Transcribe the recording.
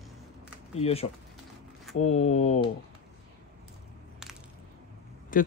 よいしょ。おお。結